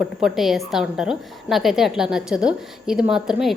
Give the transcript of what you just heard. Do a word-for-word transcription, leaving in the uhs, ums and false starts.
పొట్టు పొట్టే వేస్తూ ఉంటారు. నాకైతే అట్లా నచ్చదు. ఇది మాత్రమే.